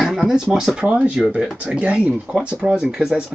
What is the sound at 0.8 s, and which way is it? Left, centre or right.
Speech, right.